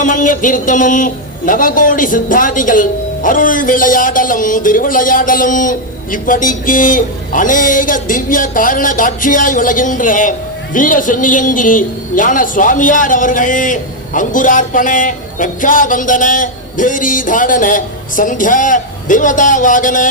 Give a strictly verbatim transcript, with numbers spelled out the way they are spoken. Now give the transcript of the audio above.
சுப்பிரமணிய தீர்த்தமும் நவகோடி சித்தாதிகள் அருள் விளையாடலும் திருவிளையாடலும் இப்படிக்கு அநேக திவ்ய காரண காட்சியாய் விளகின்ற வீர சென்னியங்கிரி ஞான சுவாமியார் அவர்கள் அங்குரார்ப்பண ரக்ஷாபந்தன பேரி தாடன சந்தியா தேவதா வாகன.